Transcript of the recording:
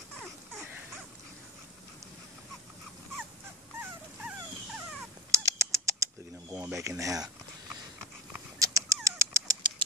Look at him going back in the house.